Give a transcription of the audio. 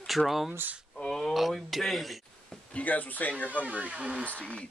Drums. Oh, baby. You guys were saying you're hungry. Who needs to eat?